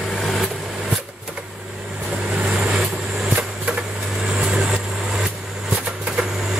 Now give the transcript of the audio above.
(no speech)